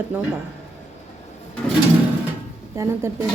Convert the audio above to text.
नव्हता. त्यानंतर ते.